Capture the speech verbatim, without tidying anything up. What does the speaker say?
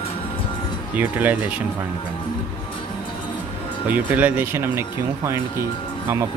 Utilisation find करना। और utilisation हमने क्यों फाइंड की? हम अपने।